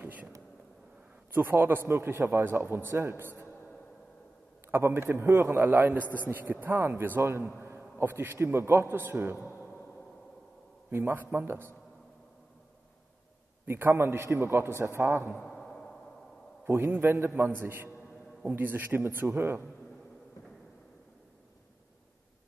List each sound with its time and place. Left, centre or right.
0.0 s a sound: right
1.3 s a man's voice: right
4.6 s a man's voice: right
10.9 s a man's voice: right
13.7 s a man's voice: right
15.0 s speech: right
15.3 s a sound: centre
16.9 s a man's voice: right